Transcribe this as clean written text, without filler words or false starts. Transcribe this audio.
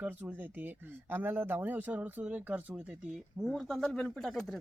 ಖರ್ಚು ಉಳಿತೈತಿ. ಆಮೇಲೆ ದಾವಣಿ ಔಷಧ ಹೊಡ್ಸೋದ್ರಿಂದ ಖರ್ಚು ಉಳಿತೈತಿ. ಮೂರು ತಂದಲ್ಲಿ ಬೆನಿಫಿಟ್ ಆಕೈತ್ರಿ.